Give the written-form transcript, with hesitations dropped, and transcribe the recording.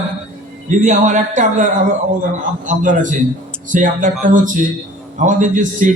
দিদি, আমার একটা আবদার আছে, সেই আবদারটা হচ্ছে আমাদের যে স্টেট।